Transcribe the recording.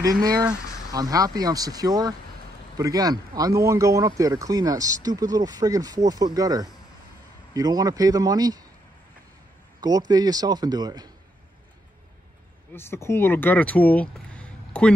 In there, I'm happy, I'm secure. But again, I'm the one going up there to clean that stupid little friggin' 4-foot gutter. You don't want to pay the money? Go up there yourself and do it. This is the cool little gutter tool.